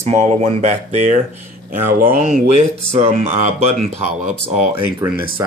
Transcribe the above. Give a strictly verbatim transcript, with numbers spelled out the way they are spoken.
Smaller one back there, and along with some uh, button polyps all anchoring this side.